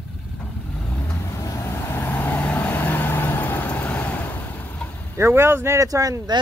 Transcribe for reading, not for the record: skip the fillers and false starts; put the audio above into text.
Your wheels need to turn